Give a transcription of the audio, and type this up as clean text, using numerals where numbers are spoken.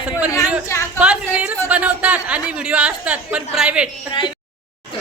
पण रील्स बनवतात आणि व्हिडिओ असतात, पण प्रायव्हेट.